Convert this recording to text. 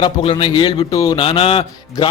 ಆರೋಪಗಳನ್ನ ಹೇಳ್ಬಿಟ್ಟು ನಾನಾ.